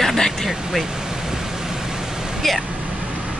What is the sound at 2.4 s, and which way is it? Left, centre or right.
Speech, centre.